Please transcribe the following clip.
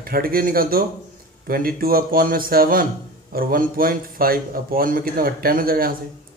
Third के निकाल दो, 22 अपॉन में 7 और 1.5 अपॉन में कितना होगा, 10 हो जाएगा यहाँ से।